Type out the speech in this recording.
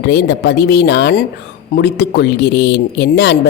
இந்த பதிவை நான் முடித்து கொள்கிறேன். என்ன அன்ப.